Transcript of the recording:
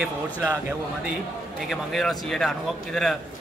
ෆෝඩ්ස්ලා ගැහුවා මදි. මේකේ මං හිතනවා 90ක් විතර.